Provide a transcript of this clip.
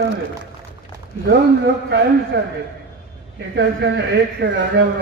दोन लोक कायम चालले, एकाचं एक राजा.